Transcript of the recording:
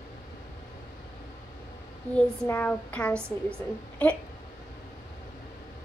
He is now kind of snoozing.